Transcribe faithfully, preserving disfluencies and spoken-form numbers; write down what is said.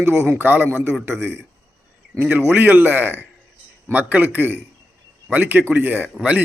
போகும் காலம் வந்துவிட்டது. நீங்கள் ஒளி அல்ல, மக்களுக்கு வலிக்கக்கூடிய வலி.